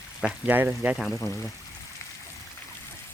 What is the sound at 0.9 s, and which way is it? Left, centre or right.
Speech, centre.